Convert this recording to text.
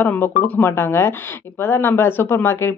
ரொம்ப கொடுக்க மாட்டாங்க. இப்போ தான் நம்ம சூப்பர் மார்க்கெட்.